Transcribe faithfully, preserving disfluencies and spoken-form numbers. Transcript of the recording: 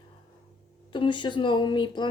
Тому що знову мій план.